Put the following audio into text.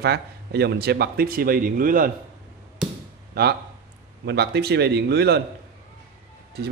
Phát. Bây giờ mình sẽ bật tiếp CB điện lưới lên. Đó, mình bật tiếp CB điện lưới lên. Thì.